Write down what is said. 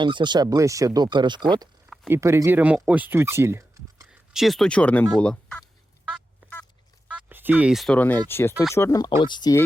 Ще ближче до перешкод і перевіримо ось цю ціль. Чисто чорним було. З цієї сторони чисто чорним, а от з цієї.